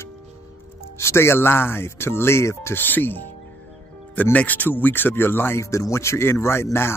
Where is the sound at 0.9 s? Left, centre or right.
Left.